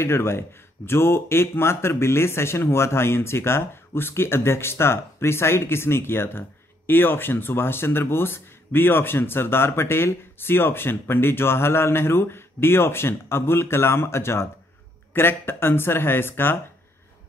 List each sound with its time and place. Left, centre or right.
0.0 s speech: left